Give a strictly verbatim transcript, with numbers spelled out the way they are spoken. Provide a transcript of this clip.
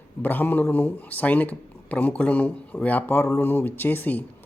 బ్రాహ్మణులను, సైనిక ప్రముఖులను, వ్యాపారులను విచ్చేసి.